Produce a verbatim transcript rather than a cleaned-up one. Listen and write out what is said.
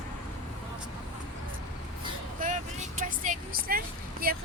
Baba, bunu ilk başta ekmişler.